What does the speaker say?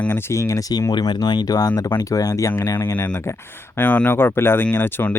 അങ്ങനെ ചെയ്യും ഇങ്ങനെ ചെയ്യും, മുറി മരുന്ന് വാങ്ങിയിട്ട് വാ, എന്നിട്ട് പണിക്ക് പോയാൽ മതി, അങ്ങനെയാണ് ഇങ്ങനെയാണെന്നൊക്കെ. ഞാൻ പറഞ്ഞു കുഴപ്പമില്ല, അതിങ്ങനെ വെച്ചുകൊണ്ട്.